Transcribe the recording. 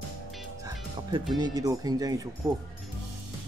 자, 카페 분위기도 굉장히 좋고.